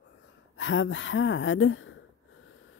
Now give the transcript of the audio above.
Have had.